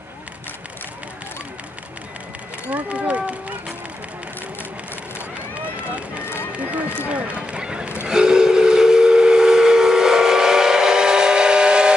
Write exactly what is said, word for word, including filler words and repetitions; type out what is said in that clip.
わあ、すごい。すごいすごい。